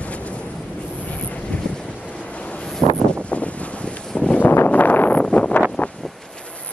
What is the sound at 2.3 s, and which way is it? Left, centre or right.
Vehicle, left.